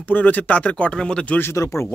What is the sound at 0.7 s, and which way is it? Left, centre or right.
Speech, centre.